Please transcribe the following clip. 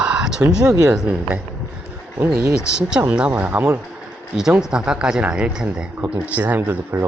전주역이었는데 오늘 일이 진짜 없나 봐요. 아무리 이 정도 단가까지는 아닐 텐데 거긴 기사님들도 별로.